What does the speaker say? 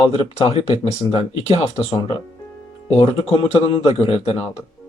Saldırıp tahrip etmesinden 2 hafta sonra ordu komutanını da görevden aldı.